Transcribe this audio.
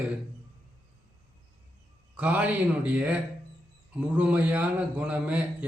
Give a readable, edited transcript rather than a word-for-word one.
காளியினுடைய முழுமையான குணமே.